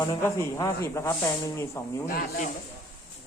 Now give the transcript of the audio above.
หนึ่งก็450แล้วครับ แปลงหนึ่งนี่2 นิ้วนี่